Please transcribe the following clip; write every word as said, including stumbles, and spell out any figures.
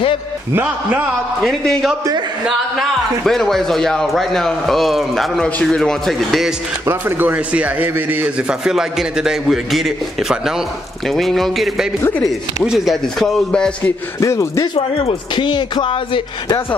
Heavy. Knock, knock. Anything up there? Knock, knock. But anyways, though, y'all, right now, um, I don't know if she really wanna take the desk, but I'm finna go ahead and see how heavy it is. If I feel like getting it today, we'll get it. If I don't, then we ain't gonna get it, baby. Look at this. We just got this clothes basket. This was, this right here was Ken closet. That's her.